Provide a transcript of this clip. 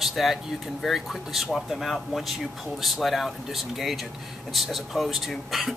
That you can very quickly swap them out once you pull the sled out and disengage it, as opposed to